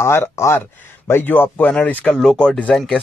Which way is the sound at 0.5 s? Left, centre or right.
Left.